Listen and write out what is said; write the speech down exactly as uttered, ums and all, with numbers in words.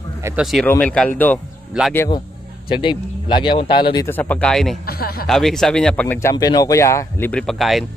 Ito si Romel Caldo. Lagi ako, Sir Dave, lagi akong talo dito sa pagkain eh. Sabi, sabi niya, pag nag-champion ako kuya, libre pagkain.